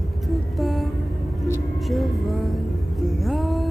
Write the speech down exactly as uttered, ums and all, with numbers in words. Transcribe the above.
Quelque part, je vois.